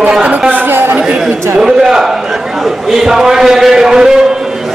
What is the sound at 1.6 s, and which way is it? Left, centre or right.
A man's voice, centre.